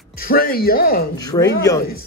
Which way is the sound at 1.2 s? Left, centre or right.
Centre.